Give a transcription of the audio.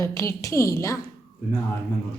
കിട്ടിയില്ല. പിന്നെ ആൽമണ്ട്.